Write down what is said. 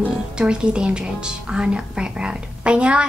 Me, Dorothy Dandridge, on Bright Road. By now, I